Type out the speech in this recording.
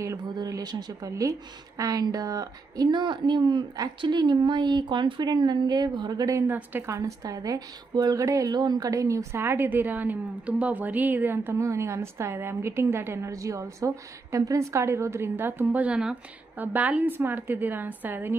ಹೇಳ್ಬೋದು ರಿಲೇಷನ್ಶಿಪ್ಪಲ್ಲಿ. ಆ್ಯಂಡ್ ಇನ್ನು ನಿಮ್ಮ ಆ್ಯಕ್ಚುಲಿ ನಿಮ್ಮ ಈ ಕಾನ್ಫಿಡೆಂಟ್ ನನಗೆ ಹೊರಗಡೆಯಿಂದ ಅಷ್ಟೇ ಕಾಣಿಸ್ತಾ ಇದೆ, ಒಳಗಡೆ ಎಲ್ಲೋ ಒಂದು ಕಡೆ ನೀವು ಸ್ಯಾಡ್ ಇದ್ದೀರಾ, ನಿಮ್ಮ ತುಂಬ ವರಿ ಇದೆ ಅಂತಲೂ ನನಗೆ ಅನಿಸ್ತಾ ಇದೆ. I am getting that energy also. Temperance card ಇರೋದ್ರಿಂದ ತುಂಬ ಜನ ಬ್ಯಾಲೆನ್ಸ್ ಮಾಡ್ತಿದ್ದೀರಾ ಅನಿಸ್ತಾ ಇದೆ.